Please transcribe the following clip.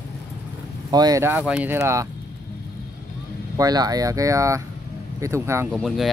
Thôi đã coi như thế là quay lại cái thùng hàng của một người.